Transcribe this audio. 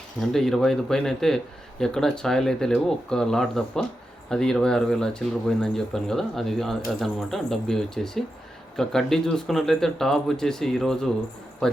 అంటే 25 పైన అయితే ఎక్కడ ఛాయలు అయితే లేవు, ఒక్క లాట్ తప్ప. అది 26,000 చిల్లర పోయిందని చెప్పాను కదా, అదనమాట డబ్బీ వచ్చేసి. ఇక కడ్డీ చూసుకున్నట్లయితే టాప్ వచ్చేసి ఈరోజు.